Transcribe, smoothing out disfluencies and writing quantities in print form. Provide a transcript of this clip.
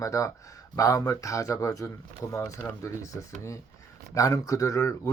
마음을 다 잡아준 고마운 사람들이 있었으니 나는 그들을.